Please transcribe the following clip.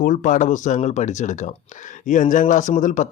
School പാഠപുസ്തകങ്ങൾ പഠിച്ചെടുക്കാം. ഈ അഞ്ചാം ക്ലാസ് മുതൽ 10-ാം